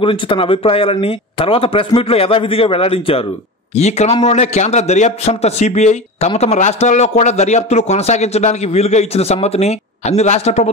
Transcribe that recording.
గురించి తన అభిప్రాయాలన్నీ తర్వాత ప్రెస్ మీట్లో యథావిధిగా వెల్లడించారు. ఈ క్రమంలోనే కేంద్ర దర్యాప్తు సంస్థ సిబిఐ తమ తమ రాష్ట్రాల్లో కూడా దర్యాప్తులు కొనసాగించడానికి వీలుగా ఇచ్చిన సమ్మతిని అన్ని రాష్ట్ర